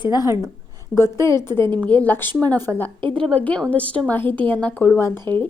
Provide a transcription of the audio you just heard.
ಹಣ್ಣು ಗೊತ್ತೇ ಇರ್ತದೆ ನಿಮಗೆ, ಲಕ್ಷ್ಮಣ ಫಲ. ಇದರ ಬಗ್ಗೆ ಒಂದಷ್ಟು ಮಾಹಿತಿಯನ್ನು ಕೊಡುವ ಅಂತ ಹೇಳಿ.